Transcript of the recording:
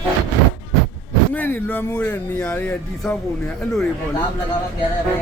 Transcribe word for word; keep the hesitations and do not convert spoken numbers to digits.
အင်္ဂလိပ်တွေလွှမ်းမိုးတဲ့နေရာတွေကတည်ဆောက်ပုံတွေအဲ့လိုတွေပေါ့လေ။